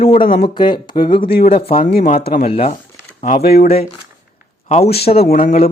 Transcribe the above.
ഇതിലൂടെ നമുക്ക് പ്രകൃതിയുടെ ഭംഗി മാത്രമല്ല, അവയുടെ ഔഷധ ഗുണങ്ങളും.